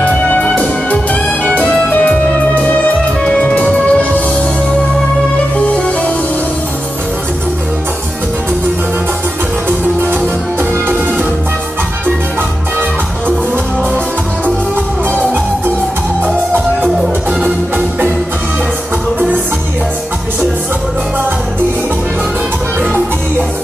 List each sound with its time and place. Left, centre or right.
0.0 s music: left
19.1 s music: right